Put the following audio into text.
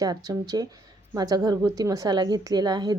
4 चमचे माझा घरगुती मसाला घेतलेला आहे.